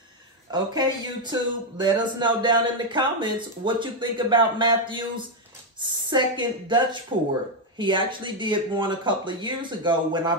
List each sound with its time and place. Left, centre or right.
0.5 s speech: centre